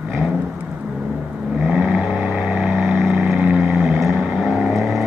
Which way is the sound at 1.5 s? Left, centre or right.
Centre.